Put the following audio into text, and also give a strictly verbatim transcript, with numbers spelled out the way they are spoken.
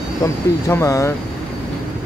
关闭车门。